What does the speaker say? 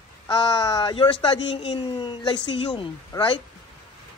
You're studying in Lyceum, right?